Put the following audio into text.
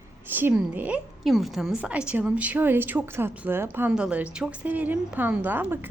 Şimdi yumurtamızı açalım. Şöyle çok tatlı pandaları çok severim. Panda bakın.